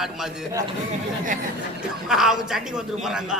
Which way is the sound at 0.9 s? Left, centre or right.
Right.